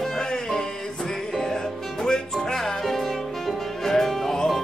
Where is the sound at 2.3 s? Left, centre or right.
Centre.